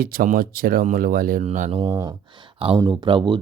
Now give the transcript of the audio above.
సంవత్సరముల వలె ఉన్నాను. అవును, ప్రభు.